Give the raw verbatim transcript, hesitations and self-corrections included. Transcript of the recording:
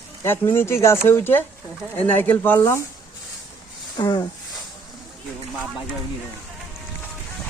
এক মিনিটে গাছে উঠে এই নারকেল পারলাম। হ্যাঁ।